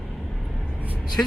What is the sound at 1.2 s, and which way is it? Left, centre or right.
Speech, left.